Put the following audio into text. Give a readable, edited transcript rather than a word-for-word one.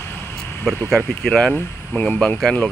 Bertukar pikiran, mengembangkan.